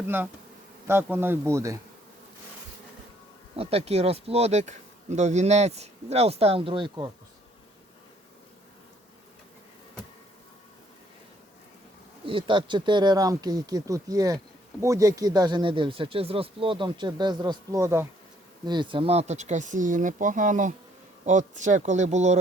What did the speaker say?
Видно, так воно й буде. Отакий розплодик до вінець. Зразу ставимо другий корпус. І так чотири рамки, які тут є, будь-які, навіть не дивлюся, чи з розплодом, чи без розплода. Дивіться, маточка сіє непогано. От ще коли було.